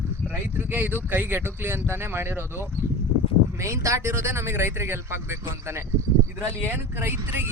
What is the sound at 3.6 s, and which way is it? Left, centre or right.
Speech, right.